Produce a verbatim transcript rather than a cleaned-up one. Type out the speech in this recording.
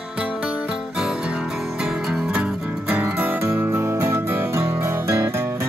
(no speech)